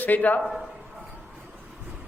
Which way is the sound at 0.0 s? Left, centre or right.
Left.